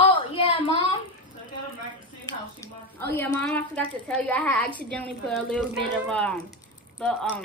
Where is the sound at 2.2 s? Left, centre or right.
Centre.